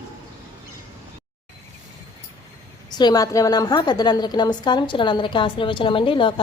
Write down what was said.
శ్రీమాత్రే నమః. పెద్దలందరికీ నమస్కారం, చిన్నలందరికీ ఆశీర్వచనం అండి. లోక.